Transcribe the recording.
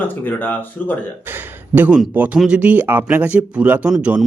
আজকে ভিডিওটা শুরু করা যাক। দেখুন, প্রথম যদি আপনার কাছে পুরাতন জন্ম